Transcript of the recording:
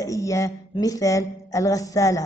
مثل الغسالات.